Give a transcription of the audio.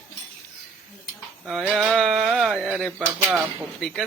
आया अरे बाबा, पोपटी का।